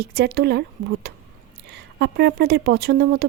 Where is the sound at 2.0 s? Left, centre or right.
Right.